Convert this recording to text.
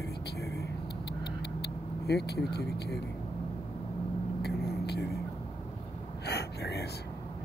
Kitty, kitty. Here, kitty, kitty, kitty. Come on, kitty. There he is.